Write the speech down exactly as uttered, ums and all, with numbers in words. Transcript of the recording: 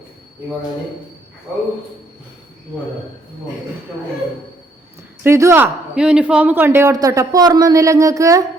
ഈ മകന്. ഋതുവാ, യൂണിഫോം കൊണ്ടേ കൊടുത്തോട്ടോ. അപ്പൊ ഓർമ്മ വന്നില്ല നിങ്ങക്ക്?